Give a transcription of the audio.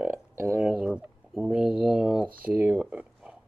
And there's a Rizzo. Let's see.